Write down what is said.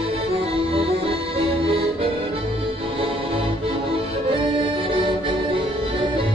(no speech)